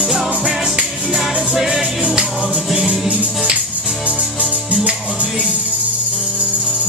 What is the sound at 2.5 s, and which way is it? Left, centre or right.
Music, centre.